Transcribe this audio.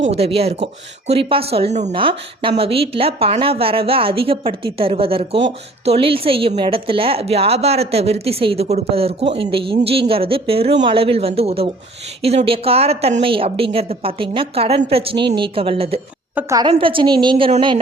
உதவியாக இருக்கும். குறிப்பாக சொல்லணுன்னா நம்ம வீட்டில் பண வரவை அதிகப்படுத்தி தருவதற்கும், தொழில் செய்யும் இடத்துல வியாபாரத்தை விருத்தி செய்து கொடுப்பதற்கும் இந்த இஞ்சிங்கிறது பெருமளவில் வந்து உதவும். இதனுடைய காரத்தன்மை அப்படிங்கிறது பார்த்திங்கன்னா கடன் பிரச்சனையை நீக்க வல்லது. இப்போ கடன் பிரச்சனையை நீங்கணும்னா என்ன